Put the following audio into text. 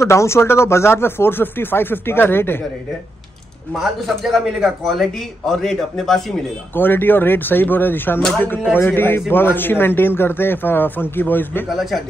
तो down shoulder तो बाजार में 450 550 का रेट है। माल तो सब जगह मिलेगा, क्वालिटी और रेट अपने पास ही मिलेगा। क्वालिटी और रेट सही बोल रहे हैं जिशान भाई, क्योंकि क्वालिटी बहुत अच्छी मेंटेन करते हैं फंकी बॉयज में।